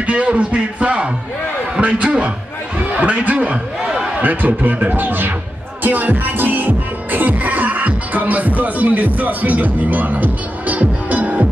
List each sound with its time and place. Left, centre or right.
0.0 s speech: right
1.8 s a sound: right
4.2 s speech: right
5.9 s music: right